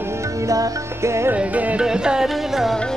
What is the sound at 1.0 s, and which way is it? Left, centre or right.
Music, right.